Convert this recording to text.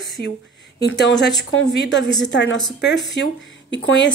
Então, já te convido a visitar nosso perfil e conhecer.